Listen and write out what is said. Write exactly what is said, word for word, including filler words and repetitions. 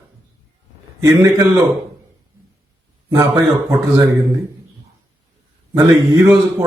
ఎన్నికల్లో నాపై ఒక కుట్ర జరిగింది. మళ్ళీ ఈరోజు కూడా.